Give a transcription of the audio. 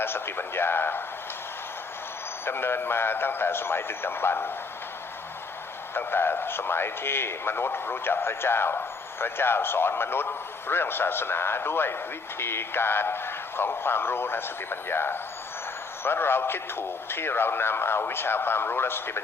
สติปัญญา ดำเนินมาตั้งแต่สมัยดึกดำบรรพ์ ตั้งแต่สมัยที่มนุษย์รู้จักพระเจ้า พระเจ้าสอนมนุษย์เรื่องศาสนาด้วยวิธีการของความรู้และสติปัญญา เพราะเราคิดถูกที่เรานำเอาวิชาความรู้และสติปัญ